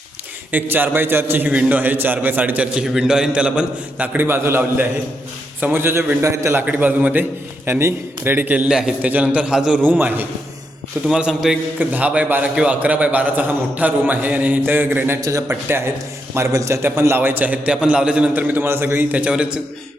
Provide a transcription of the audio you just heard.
एक 4 बाय 4ची ही विंडो आहे, 4 बाय 4.5ची ही विंडो आहे आणि त्याला पण लाकडी बाजू लावलेली आहे. समोरच्या ज्या विंडो आहेत त्या लाकडी बाजूमध्ये यांनी रेडी केलेले आहेत. त्याच्यानंतर हा जो रूम आहे तो तुम्हाला सांगतो, एक 10 बाय 12 किंवा 11 बाय 12चा हा मोठा रूम आहे आणि इथं ग्रेनाईटच्या ज्या पट्ट्या आहेत मार्बलच्या, त्या पण लावायच्या आहेत. त्या पण लावल्याच्या नंतर मी तुम्हाला सगळी त्याच्यावरच.